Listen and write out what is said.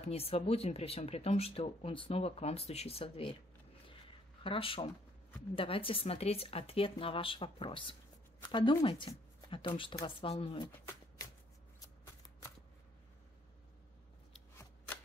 Не свободен при всем при том, что он снова к вам стучится в дверь. Хорошо, давайте смотреть ответ на ваш вопрос. Подумайте о том, что вас волнует.